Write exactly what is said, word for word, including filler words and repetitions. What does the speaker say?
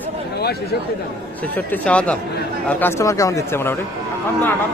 ছেষট্টি চাওয়া দাম। আর কাস্টমার কেমন দিচ্ছে মোটামুটি?